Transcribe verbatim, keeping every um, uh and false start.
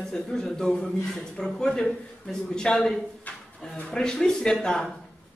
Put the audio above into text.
Це дуже довго місяць проходив, ми скучали. Е, Пройшли свята.